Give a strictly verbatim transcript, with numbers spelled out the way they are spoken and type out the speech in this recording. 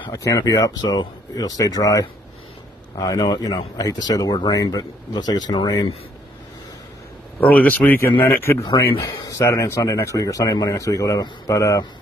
A canopy up so it'll stay dry. Uh, I know, you know, I hate to say the word rain, but it looks like it's gonna rain early this week, and then it could rain Saturday and Sunday next week, or Sunday and Monday next week, or whatever. But, uh,